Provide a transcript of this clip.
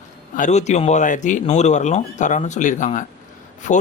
69,100 வரலும் தரோன்னு சொல்லியிருக்காங்க.